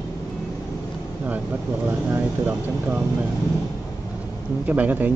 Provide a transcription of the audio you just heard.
Rồi password là aitudong.com nè. Các bạn có thể.